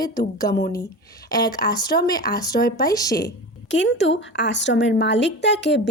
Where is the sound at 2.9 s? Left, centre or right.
Centre.